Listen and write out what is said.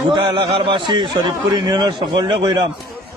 গোটা এলাকার বাসী শরীফপুর ইউনিয়নের সকলে কইরাম।